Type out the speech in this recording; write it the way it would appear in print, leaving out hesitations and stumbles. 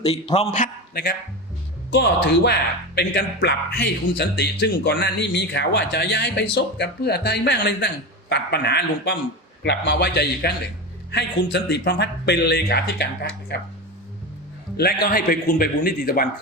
ติพร้อมพัฒน์นะครับ ก็ถือว่าเป็นการปรับให้คุณสันติ ซึ่งก่อนหน้านี้มีข่าวว่าจะย้ายไปซบกับเพื่อไทยบ้างอะไรบ้างตัดปัญหาลุงป้อมกลับมาไว้ใจอีกครั้งหนึ่ง ให้คุณสันติพร้อมพัฒน์เป็นเลขาธิการพรรคนะครับ และก็ให้ไปคุณไพบูลย์นิติตะวัน